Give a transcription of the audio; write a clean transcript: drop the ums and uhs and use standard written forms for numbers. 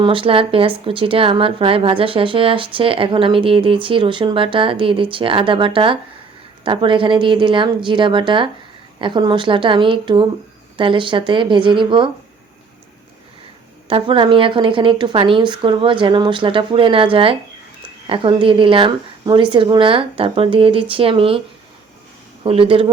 মশলা আর পেঁয়াজ কুচিটা আমার প্রায় ভাজা শেষ হয়ে আসছে। এখন আমি দিয়ে দিয়েছি রসুন বাটা, দিয়ে দিচ্ছি আদা বাটা, তারপর এখানে দিয়ে দিলাম জিরা বাটা। এখন মশলাটা আমি একটু তেলের সাথে ভেজে নিব। তারপর আমি এখন এখানে একটু পানি ইউজ করব যেন মশলাটা পুড়ে না যায়। এখন দিয়ে দিলাম মরিচের গুঁড়া, তারপর দিয়ে দিচ্ছি আমি হলুদের।